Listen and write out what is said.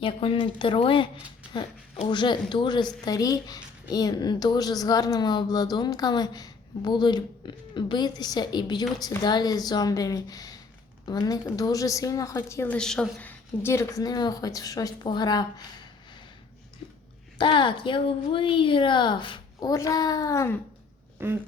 Як вони троє вже дуже старі і дуже з гарними обладунками будуть битися і б'ються далі з зомбіями. Вони дуже сильно хотіли, щоб Дірк з ними хоч щось пограв. Так, я виграв! Ура!